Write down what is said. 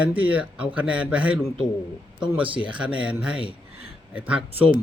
นที่จะเอาคะแนนไปให้ลุงตู่ต้องมาเสียคะแนนให้ ไอ้พรรคส้ม